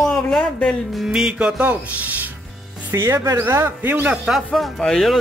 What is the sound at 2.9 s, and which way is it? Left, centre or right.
Speech, right.